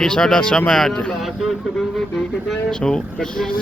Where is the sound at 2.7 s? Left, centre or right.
Centre.